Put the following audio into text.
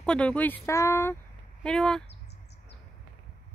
놀고 있어. 이리 와.